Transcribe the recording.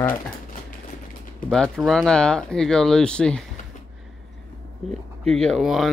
All right, about to run out. Here you go, Lucy. You get one.